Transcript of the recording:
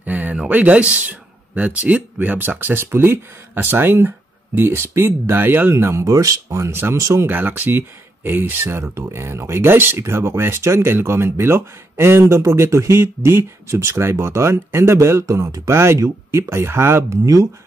And okay guys, that's it. We have successfully assigned the speed dial numbers on Samsung Galaxy A02. And okay guys, if you have a question, kindly comment below. And don't forget to hit the subscribe button and the bell to notify you if I have new